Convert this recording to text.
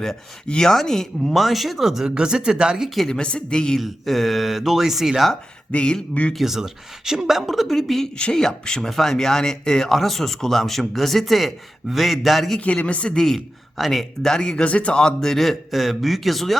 Yani manşet adı gazete dergi kelimesi değil. Dolayısıyla değil büyük yazılır. Şimdi ben burada böyle bir şey yapmışım efendim. Yani ara söz kullanmışım. Gazete ve dergi kelimesi değil. Hani dergi gazete adları büyük yazılıyor.